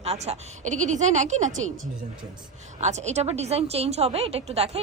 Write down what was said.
আচ্ছা, এটা কি ডিজাইন একই না change? Design change. আচ্ছা, এটা আবার ডিজাইন চেঞ্জ হবে, এটা একটু দেখাই।